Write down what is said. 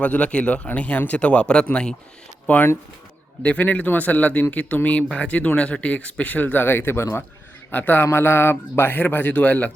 बाजूला केलं आणि हे आमचे तर वापरत नाही, पण डेफिनेटली तुम्हाला सल्ला देईन की तुम्ही भाजी धुण्यासाठी एक स्पेशल जागा इथे बनवा. आता आम्हाला बाहेर भाजी धुवायला लागते.